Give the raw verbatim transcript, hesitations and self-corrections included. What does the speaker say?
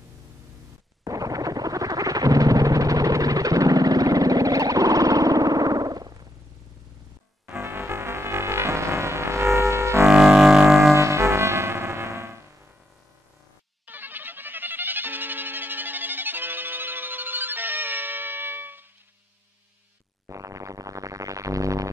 (no speech)